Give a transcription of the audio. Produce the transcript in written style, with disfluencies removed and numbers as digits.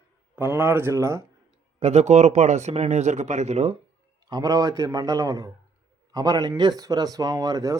పల్నాడు జిల్లా పెద్దకూరపాడు అసెంబ్లీ నియోజకవర్గ పరిధిలో అమరావతి మండలంలో అమరలింగేశ్వర స్వామివారి.